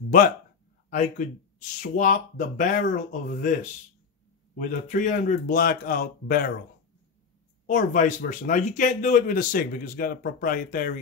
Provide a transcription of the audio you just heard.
But I could swap the barrel of this with a 300 Blackout barrel, or vice versa. Now, you can't do it with a SIG because it's got a proprietary